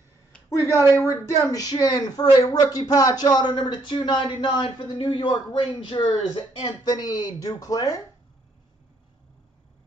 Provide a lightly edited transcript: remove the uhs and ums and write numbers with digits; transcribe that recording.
We've got a redemption for a rookie patch auto number to 299 for the New York Rangers, Anthony Duclair.